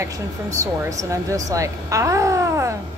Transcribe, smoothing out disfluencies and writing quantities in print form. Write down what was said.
From source, and I'm just like, ah!